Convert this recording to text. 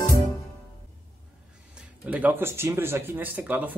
É legal que os timbres aqui nesse teclado